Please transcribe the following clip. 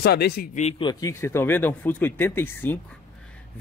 Só desse veículo aqui que vocês estão vendo é um Fusca 85.